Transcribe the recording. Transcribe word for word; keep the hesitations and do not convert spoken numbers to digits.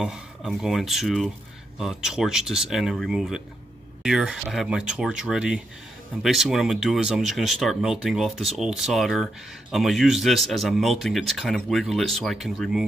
I'm going to uh, torch this end and remove it. Here I have my torch ready, and basically what I'm gonna do is I'm just gonna start melting off this old solder. I'm gonna use this as I'm melting it to kind of wiggle it so I can remove.